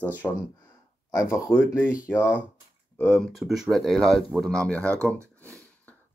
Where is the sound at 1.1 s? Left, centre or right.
Left.